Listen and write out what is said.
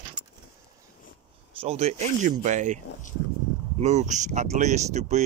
So the engine bay looks at least to be